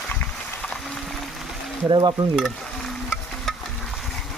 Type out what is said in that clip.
जरा वापरून घेऊया.